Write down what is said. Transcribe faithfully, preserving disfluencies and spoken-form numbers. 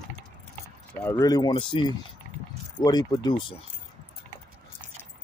So I really wanna see what he producing.